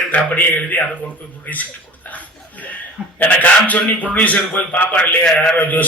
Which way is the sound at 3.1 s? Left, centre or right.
Left.